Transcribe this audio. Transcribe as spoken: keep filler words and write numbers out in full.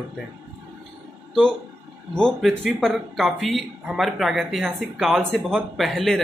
होते हैं। तो वो पृथ्वी पर काफ़ी हमारे प्रागैतिहासिक काल से बहुत पहले।